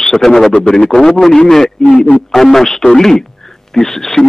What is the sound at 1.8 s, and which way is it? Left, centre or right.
A man's voice, left.